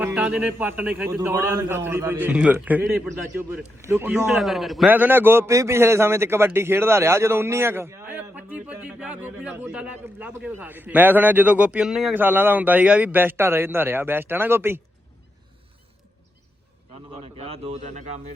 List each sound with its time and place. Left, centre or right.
0.0 s a man's voice: centre
17.3 s speech: centre